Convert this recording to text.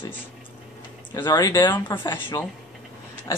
It was already did on professional. I